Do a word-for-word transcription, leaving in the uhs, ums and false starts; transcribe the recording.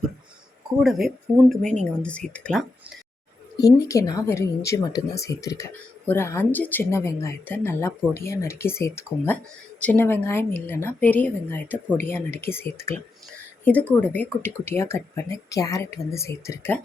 கூடவே பூண்டுமே நீங்கள் வந்து சேர்த்துக்கலாம். இன்றைக்கி நான் வெறும் இஞ்சி மட்டும்தான் சேர்த்துருக்கேன். ஒரு அஞ்சு சின்ன வெங்காயத்தை நல்லா பொடியாக நறுக்கி சேர்த்துக்கோங்க. சின்ன வெங்காயம் இல்லைன்னா பெரிய வெங்காயத்தை பொடியாக நறுக்கி சேர்த்துக்கலாம். இது கூடவே குட்டி குட்டியாக கட் பண்ண கேரட் வந்து சேர்த்துருக்கேன்.